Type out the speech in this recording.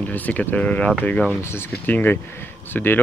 Visi keturi ratai gaunasi skirtingai sudėlioti.